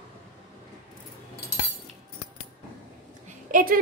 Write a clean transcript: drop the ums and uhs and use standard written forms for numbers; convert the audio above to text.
It will